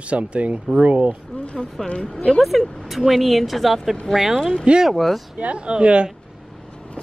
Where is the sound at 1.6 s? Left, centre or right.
Left.